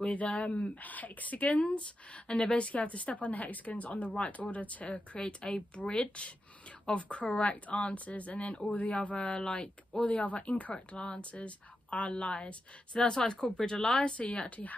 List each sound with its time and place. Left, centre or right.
0.3 s speech: left
1.6 s a woman's voice: left
5.2 s a woman's voice: left
6.9 s a woman's voice: left
10.2 s a woman's voice: left
14.1 s a woman's voice: left